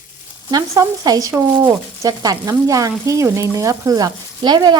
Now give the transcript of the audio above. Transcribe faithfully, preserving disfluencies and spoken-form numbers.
น้ำส้มสายชูจะกัดน้ำยางที่อยู่ในเนื้อเผือก และเวลา